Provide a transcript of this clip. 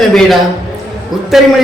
ಬೇಡ. ಉತ್ತರಿ.